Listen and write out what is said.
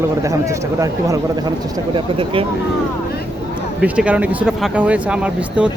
করে দেখানোর চেষ্টা করি, আর একটু ভালো করে দেখানোর চেষ্টা করি আপনাদেরকে। বৃষ্টির কারণে কিছুটা ফাঁকা হয়েছে, আমার ভিজতে হচ্ছে।